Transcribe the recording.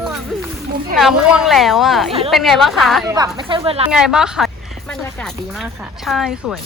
น้ำม่วงแล้วอ่ะ เป็นไงบ้างคะ คือแบบไม่ใช่เวลา เป็นไงบ้างคะ บรรยากาศดีมากค่ะ ใช่สวย